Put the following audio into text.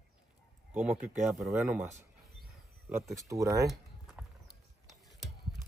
Cómo es que queda, pero vean nomás la textura, ¿eh?